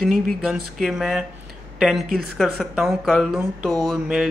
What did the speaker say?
जितनी भी गन्स के मैं 10 किल्स कर सकता हूँ कर लूँ तो मेरे।